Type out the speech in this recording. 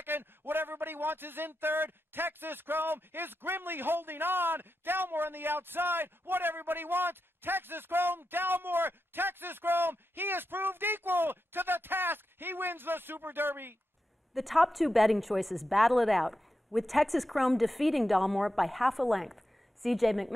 Second, What Everybody Wants is in third. Texas Chrome is grimly holding on. Dalmore on the outside. What Everybody Wants. Texas Chrome, Dalmore, Texas Chrome. He has proved equal to the task. He wins the Super Derby. The top two betting choices battle it out, with Texas Chrome defeating Dalmore by half a length. C.J.